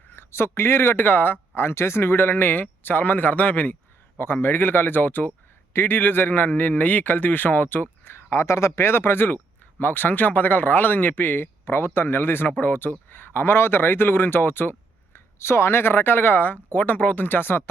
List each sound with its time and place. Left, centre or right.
0.1 s speech: left
4.2 s a man's voice: left
11.6 s speech: left
15.4 s speech: left